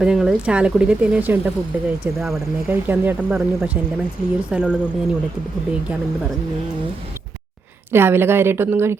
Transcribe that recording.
അപ്പോൾ ഞങ്ങൾ ചാലക്കുടിയിലെത്തിയതിന് ശേഷം ഫുഡ് കഴിച്ചത്. അവിടെ നിന്നേ കഴിക്കാമെന്ന് ചേട്ടൻ പറഞ്ഞു. പക്ഷേ എന്റെ മനസ്സിൽ ഈ ഒരു സ്ഥലം ഉള്ളതുകൊണ്ട് ഞാൻ ഇവിടെ എത്തിയിട്ട് ഫുഡ് കഴിക്കാമെന്ന് പറഞ്ഞു. രാവിലെ കാര്യമായിട്ടൊന്നും കഴിക്കാൻ.